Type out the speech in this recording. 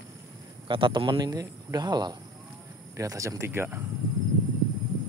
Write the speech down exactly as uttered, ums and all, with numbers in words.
Kata temen ini udah halal di atas jam tiga.